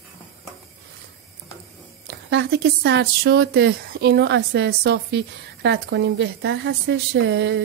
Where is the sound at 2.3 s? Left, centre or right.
Right.